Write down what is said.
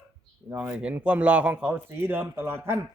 พี่น้องเห็นความหล่อของเขาสีเดิมตลอดคัน